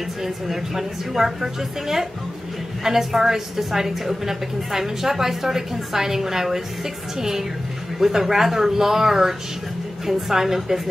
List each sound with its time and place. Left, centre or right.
0.2 s a woman's voice: centre